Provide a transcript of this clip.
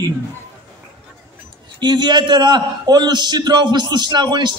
Ιδιαίτερα όλους τους συντρόφους τους συναγωνιστές.